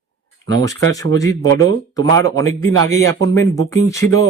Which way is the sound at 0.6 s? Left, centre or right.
Centre.